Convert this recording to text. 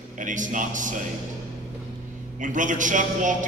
And he's not saved. When Brother Chuck walked